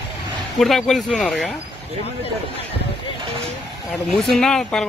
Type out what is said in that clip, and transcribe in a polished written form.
ఇప్పుడు దాకా పోలీసులు ఉన్నారుగా, వాడు మూసున్నా.